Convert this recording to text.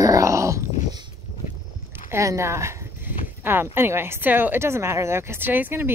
Girl. And anyway, so it doesn't matter though, because today's going to be